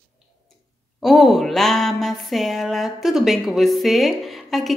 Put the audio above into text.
Olá, Marcela, tudo bem com você? Aqui